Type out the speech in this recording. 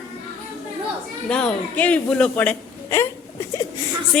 ના, કેવી ભૂલો પડે, હે?